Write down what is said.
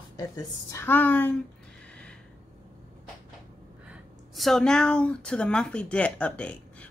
At this time. So now to the monthly debt update.